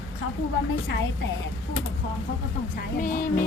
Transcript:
เขาพูดว่าไม่ใช้แต่ผู้ปกครองเขาก็ต้องใช้อะเนาะ มี